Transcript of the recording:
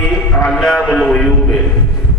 علام الغيوب.